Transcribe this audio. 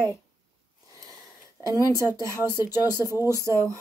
And went up the house of Joseph also.